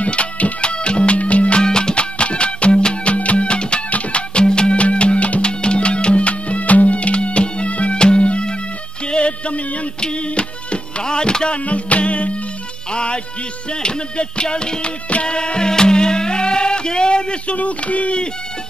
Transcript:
के दमयंती राजा नल ते आगी सहन बिचड़ के, के विष्णु की।